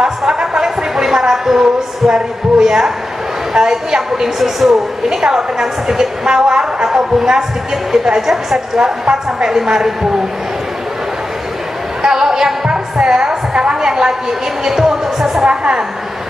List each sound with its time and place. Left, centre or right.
0.0 s a sound: centre
2.0 s a woman's voice: centre
8.7 s a woman's voice: centre
12.0 s music: centre
14.6 s a woman's voice: centre
15.4 s a woman's voice: right